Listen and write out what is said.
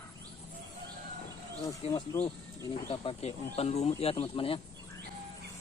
Oke Mas Bro, ini kita pakai umpan lumut ya teman-teman ya.